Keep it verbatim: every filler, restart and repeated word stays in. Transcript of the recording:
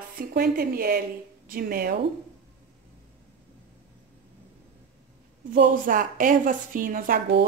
cinquenta mililitros de mel. Vou usar ervas finas a gosto.